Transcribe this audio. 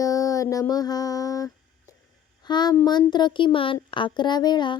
नमः. हा मंत्र किमान 11 वेळा.